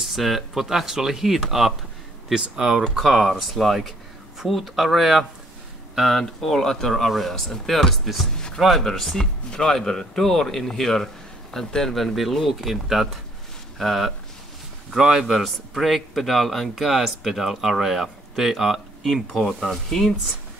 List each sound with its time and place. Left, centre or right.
0.0 s speech: centre
3.1 s speech: centre
11.9 s speech: centre
15.0 s speech: centre
15.2 s speech: centre